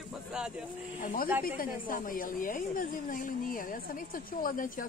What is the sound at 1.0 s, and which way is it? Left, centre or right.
A woman's voice, left.